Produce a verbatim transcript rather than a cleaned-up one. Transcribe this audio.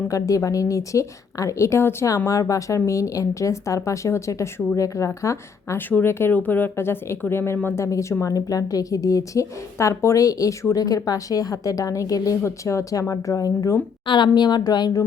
কাঠ দিয়ে বানিয়ে নিয়েছি। আর এটা হচ্ছে আমার বাসার মেইন এন্ট্রেন্স, তার পাশে হচ্ছে একটা শু র্যাক রাখা, আর শু র্যাকের উপরেও একটা জাস্ট একুরিয়ামের মধ্যে আমি কিছু মানি প্লান্ট রেখে দিয়েছি। তারপরে এই শু র্যাকের পাশে হাতে ডানে গেলে হচ্ছে হচ্ছে আমার ড্রয়িং রুম। আর আমি আমার ড্রয়িং রুম।